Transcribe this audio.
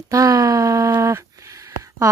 Tag.